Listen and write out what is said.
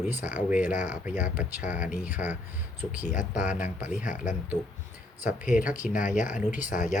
purisā averā abyāpajjhā anīghā sukhī attānaṃ pariharantu. Sabbe dakkhiṇāya anudisāya